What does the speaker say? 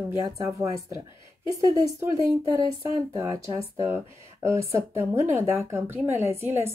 În viața voastră. Este destul de interesantă această săptămână, dacă în primele zile